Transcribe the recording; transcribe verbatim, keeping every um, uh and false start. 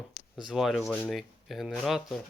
Зварювальний генератор.